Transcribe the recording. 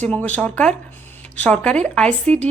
পশ্চিমবঙ্গ সরকারের ICD।